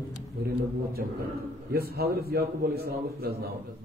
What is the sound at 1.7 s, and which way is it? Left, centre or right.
A man's voice, right.